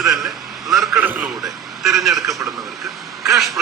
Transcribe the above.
തന്നെ നറുക്കെടുപ്പിലൂടെ തിരഞ്ഞെടുക്കപ്പെടുന്നവർക്ക് ക്യാഷ്.